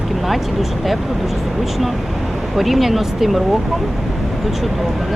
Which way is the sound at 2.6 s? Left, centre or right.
Centre.